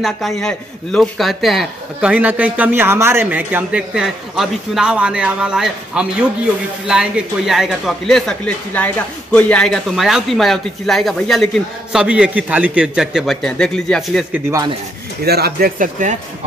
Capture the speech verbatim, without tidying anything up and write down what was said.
ना कहीं है। लोग कहते हैं कहीं ना कहीं कमी हमारे में है कि हम देखते हैं अभी चुनाव आने वाला है, हम योगी योगी चिल्लाएंगे, कोई आएगा तो अखिलेश अखिलेश चिल्लाएगा, कोई आएगा तो मायावती मायावती चिल्लाएगा भैया, लेकिन सभी एक ही थाली के चट्टे बट्टे हैं। देख लीजिए अखिलेश के दीवाने हैं, इधर आप देख सकते हैं।